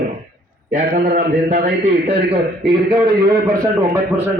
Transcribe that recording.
ಯಾಕಂದ್ರೆ ನಮ್ದು ಇಂಥದೈತಿ ಇಟ್ಟ ರಿಕವರಿ. ಈಗ ರಿಕವರಿ 7%, 9%.